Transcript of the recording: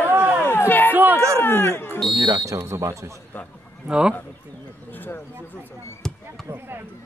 Co? Mira chciał zobaczyć. No.